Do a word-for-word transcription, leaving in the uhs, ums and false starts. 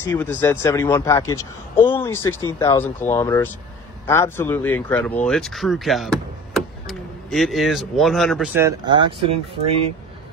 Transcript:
With the Z seventy-one package, only sixteen thousand kilometers. Absolutely incredible. It's crew cab. It is one hundred percent accident free.